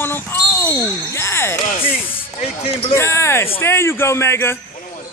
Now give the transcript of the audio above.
On him. Oh, yes. 18 blue. Yes, there you go, Mega.